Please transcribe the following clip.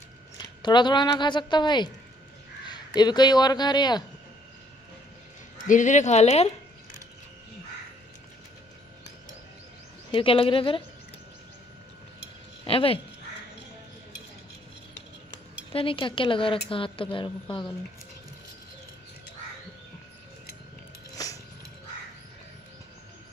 थोड़ा थोड़ा ना खा सकता भाई, ये भी कहीं और खा रहे हैं। धीरे धीरे खा ले यार। ये क्या लग रहा है तेरे? ए भाई, पता नहीं क्या क्या लगा रखा हाथ तो पैरों को पागल ने।